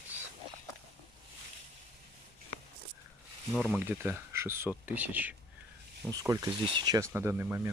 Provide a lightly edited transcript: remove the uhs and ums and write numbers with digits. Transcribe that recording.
Норма где-то 600 тысяч. Ну, сколько здесь сейчас на данный момент?